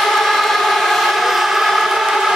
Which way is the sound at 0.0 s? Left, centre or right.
Centre.